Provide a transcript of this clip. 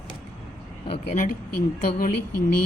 Okay, ನೋಡಿ, ಹಿಂಗೆ ತಗೊಳ್ಳಿ, ಹಿಂಗೆ.